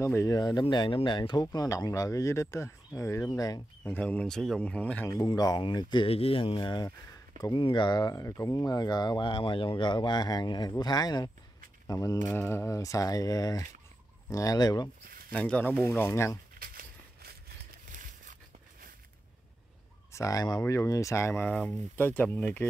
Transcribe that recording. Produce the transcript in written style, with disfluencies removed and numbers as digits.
Nó bị đấm đen thuốc nó động lại cái dưới đít đó, nó bị đấm đen. Thường thường mình sử dụng mấy thằng buông đòn này kia với thằng cũng G3 mà dòng G3 hàng của Thái nữa, mà mình xài nhẹ liều lắm nên cho nó buông đòn nhanh. Xài mà ví dụ như xài mà trái chùm này kia.